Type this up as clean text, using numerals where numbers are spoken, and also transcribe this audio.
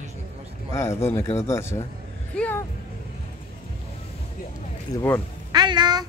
Α, εδώ είναι, κρατάς, ε. Λοιπόν. Άλλο.